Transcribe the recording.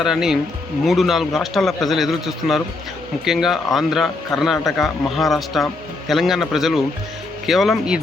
అని 3-4 రాష్ట్రాల ప్రజలు ఎదురు చూస్తున్నారు. ముఖ్యంగా ఆంధ్ర, కర్ణాటక, మహారాష్ట్ర, తెలంగాణ ప్రజలు కేవలం ఈ.